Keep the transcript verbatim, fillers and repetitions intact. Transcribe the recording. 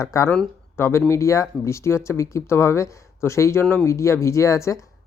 কারণ টবের মিডিয়া বৃষ্টি হচ্ছে বিক্ষিপ্তভাবে, তো সেই জন্য মিডিয়া ভিজে আছে।